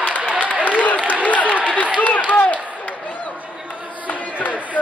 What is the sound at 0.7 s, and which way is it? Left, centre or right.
Applause, left.